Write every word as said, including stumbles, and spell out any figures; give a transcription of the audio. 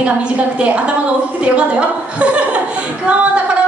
が短くて頭が大きくてよかったよ。熊本コラ。